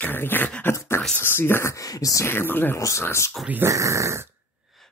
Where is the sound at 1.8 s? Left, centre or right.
Left.